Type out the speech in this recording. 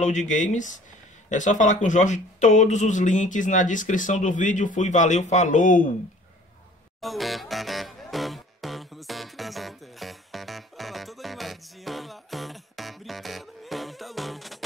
Load Games. É só falar com o Jorge, todos os links na descrição do vídeo. Fui, valeu, falou! Você acredita? Olha lá, toda animadinha, olha lá. Brincando mesmo, tá louco.